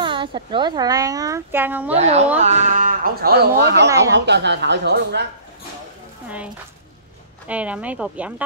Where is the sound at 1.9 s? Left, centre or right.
Right.